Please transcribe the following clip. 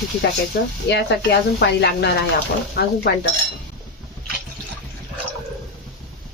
किती टाकायचं? यासाठी अजून पाणी लागणार आहे. आपण अजून पाणी टाकतो.